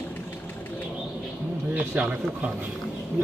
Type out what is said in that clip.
它也下来可快了。